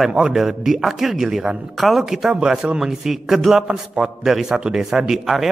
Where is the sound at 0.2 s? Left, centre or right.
Centre.